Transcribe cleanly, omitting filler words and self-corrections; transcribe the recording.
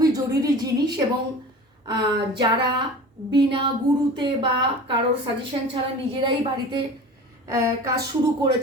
জরুরি জিনিস এবং যারা বিনা গুরুতে বা কারোর সাজেশন ছাড়া নিজেরাই বাড়িতে কাজ শুরু করে।